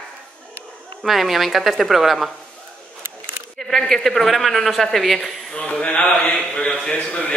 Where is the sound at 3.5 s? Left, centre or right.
Centre.